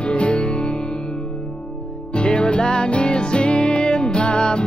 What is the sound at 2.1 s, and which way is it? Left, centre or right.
Music, left.